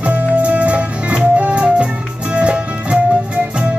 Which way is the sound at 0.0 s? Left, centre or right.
Right.